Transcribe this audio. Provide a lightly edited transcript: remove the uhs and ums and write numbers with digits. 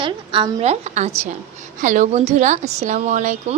আমড়ার আচার। হ্যালো বন্ধুরা, আসসালামু আলাইকুম।